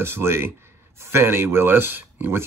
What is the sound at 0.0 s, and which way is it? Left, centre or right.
Speech, right.